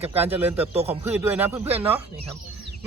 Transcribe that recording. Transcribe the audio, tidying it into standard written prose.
กับการเจริญเติบโตของพืชด้วยนะเพื่อนๆเนาะนี่ครับ